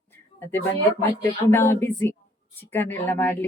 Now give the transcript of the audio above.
ಮತ್ತೆ ಬಂದ್ಬಿಟ್ಟು ಮತ್ತೆ ಪುನಃ ಬಿಸಿ, ಚಿಕನ್ ಎಲ್ಲ ಮಾಡ್ಲಿಕ್ಕೆ.